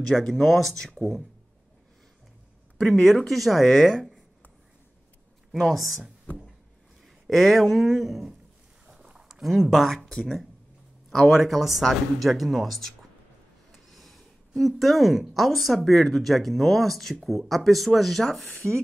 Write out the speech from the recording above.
Diagnóstico, primeiro que já é, nossa, é um baque, né? A hora que ela sabe do diagnóstico. Então, ao saber do diagnóstico, a pessoa já fica